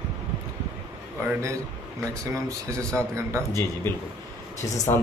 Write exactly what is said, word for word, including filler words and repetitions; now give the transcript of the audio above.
Per day maximum छः से सात घंटा। जी जी बिल्कुल, छः से सात।